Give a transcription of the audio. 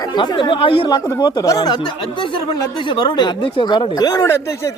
ಮತ್ತೆ ಐರ್ ಲಾಕದ ಬೋತಡ. ಅಧ್ಯಕ್ಷರು ಬಣ್ಣ, ಅಧ್ಯಕ್ಷರು ಬರೋಡಿ. ಅಧ್ಯಕ್ಷರು ಬರಡಿ. ಏನು ನೋಡಿ ಅಧ್ಯಕ್ಷ.